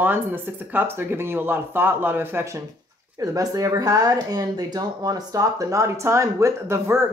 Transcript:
Wands and the Six of Cups, they're giving you a lot of thought, a lot of affection. You're the best they ever had, and they don't want to stop the naughty time with the Virgo.